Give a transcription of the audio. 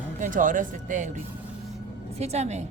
이건 저 어렸을 때 우리 세자매.